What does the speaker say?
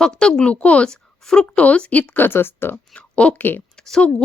फक्त glucose, fructose इतकंच असतं. Okay, so.